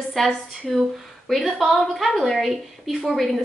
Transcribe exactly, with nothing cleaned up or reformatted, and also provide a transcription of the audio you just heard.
Says to read the following vocabulary before reading the